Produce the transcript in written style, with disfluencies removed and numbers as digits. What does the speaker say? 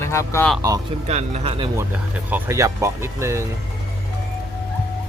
นะครับก็ออกเช่นกันนะฮะในโหมดเดี๋ยวขอขยับเบาะนิดนึง